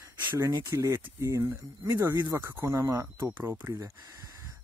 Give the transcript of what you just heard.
Šele nekaj let in midva vidiva, kako nama to prav pride.